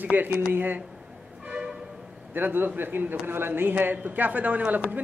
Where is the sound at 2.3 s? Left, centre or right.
Right.